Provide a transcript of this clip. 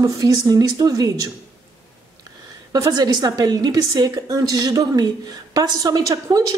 Eu fiz no início do vídeo. Vai fazer isso na pele limpa e seca antes de dormir. Passe somente a quantidade.